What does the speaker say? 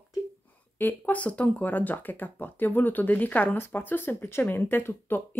E qua sotto ancora giacche e cappotti. Ho voluto dedicare uno spazio semplicemente tutto.